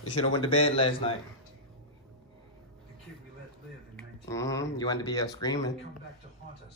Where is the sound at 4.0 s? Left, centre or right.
Centre.